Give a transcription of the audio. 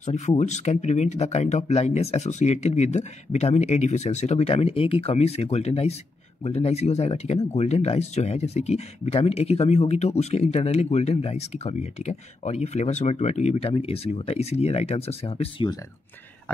Sorry foods can prevent the kind of blindness associated with vitamin A deficiency. तो vitamin A की कमी से golden rice ही हो जाएगा, ठीक है ना। गोल्डन राइस जो है, जैसे कि विटामिन ए की कमी होगी तो उसके internally golden rice की कमी है, ठीक है। और ये फ्लेवर टोमेटो ये विटामिन ए से नहीं होता, इसलिए राइट आंसर यहाँ पे सी हो जाएगा।